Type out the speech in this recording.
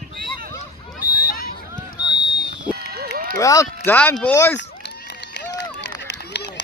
Well done, boys.